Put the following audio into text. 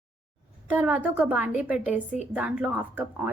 తర్వాత ఒక బాండీ పెట్టేసి దాంట్లో half cup oil.